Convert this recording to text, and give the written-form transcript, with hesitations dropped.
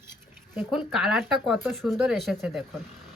দেখুন কালারটা কত সুন্দর এসেছে দেখুন।